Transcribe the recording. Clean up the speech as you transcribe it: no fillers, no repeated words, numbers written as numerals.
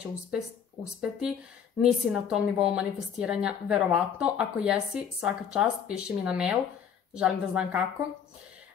Uspeti, nisi na tom nivou manifestiranja, verovatno. Ako jesi, svaka čast, piši mi na mail, želim da znam kako.